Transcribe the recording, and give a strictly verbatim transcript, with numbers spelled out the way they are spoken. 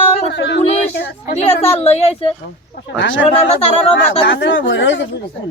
Police দিয়ে চাল লই আইছে। আমরা তারারও বাধা দিছি।